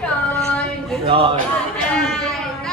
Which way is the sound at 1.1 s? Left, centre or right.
Centre.